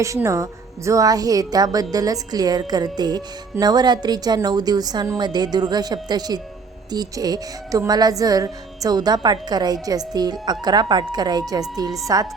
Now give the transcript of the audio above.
प्रश्न जो आहे त्याबद्दलच क्लिअर करते. नवरात्रीच्या 9 दिवसांमध्ये दुर्गा सप्तशतीचे तुम्हाला जर 14 पाठ करायचे असतील, 11 पाठ करायचे असतील, 7.